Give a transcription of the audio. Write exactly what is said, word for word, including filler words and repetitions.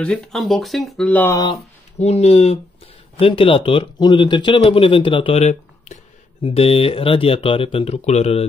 Prezint unboxing la un ventilator, unul dintre cele mai bune ventilatoare de radiatoare pentru culerele.